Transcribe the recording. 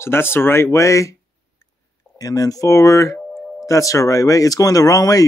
So that's the right way. And then forward, that's the right way. It's going the wrong way.